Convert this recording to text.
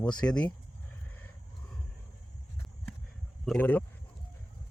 বসিয়ে দিই।